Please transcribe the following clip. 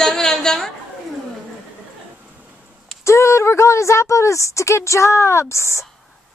Dude, we're going to Zappos to get jobs.